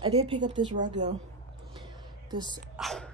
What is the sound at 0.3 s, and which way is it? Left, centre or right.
Speech, centre.